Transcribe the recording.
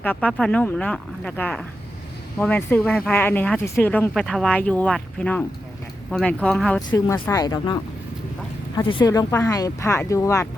กับป้าพนุ่มเนาะแล้วก็ บ่แม่นซื้อไว้ให้ไผอันนี้เฮาสิซื้อลงไปถวายอยู่วัดพี่น้อง บ่แม่นของเฮาซื้อมาใส่ดอกเนาะ เฮาสิซื้อลงไปให้พระอยู่วัด